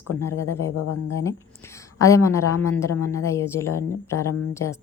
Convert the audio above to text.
చేసుకుంటున్నారు కదా వైభవంగానే. అదే మన రామ మందిరం అన్నది అయోధ్యలో ప్రారంభం చేస్తారు.